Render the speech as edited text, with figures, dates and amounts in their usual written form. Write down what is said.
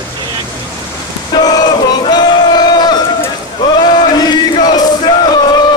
Domova, Baník Ostrava.